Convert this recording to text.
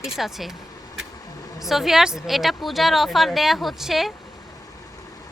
Piece আছে। So viewers, এটা পূজার অফার দেয়া হচ্ছে।